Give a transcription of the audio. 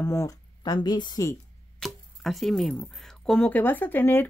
Amor, también sí, así mismo. Como que vas a tener